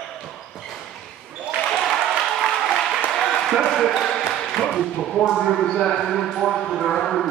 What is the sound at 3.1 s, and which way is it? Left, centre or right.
Basketball bounce, centre.